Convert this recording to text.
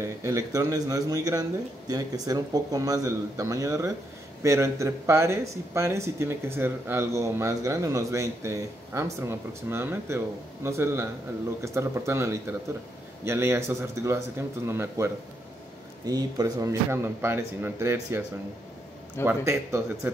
Electrones no es muy grande, tiene que ser un poco más del tamaño de red, pero entre pares y pares sí tiene que ser algo más grande, unos 20 Angstrom aproximadamente, o no sé lo que está reportado en la literatura. Ya leí esos artículos hace tiempo, entonces no me acuerdo. Y por eso van viajando en pares y no en tercias o en cuartetos, etc.